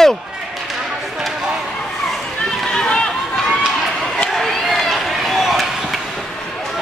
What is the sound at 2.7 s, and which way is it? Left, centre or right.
Run, centre.